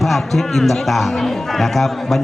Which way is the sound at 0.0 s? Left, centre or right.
Centre.